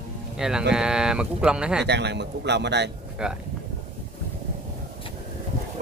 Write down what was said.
Ngay làng mực Bút Long đó ha. Trang làng mực Bút Long ở đây. Rồi.